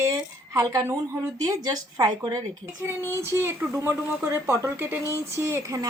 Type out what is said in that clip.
হালকা নুন হলুদ দিয়ে জাস্ট ফ্রাই করে রেখেছি। এখানে নিয়েছি একটু ডুমো ডুমো করে পটল কেটে নিয়েছি, এখানে।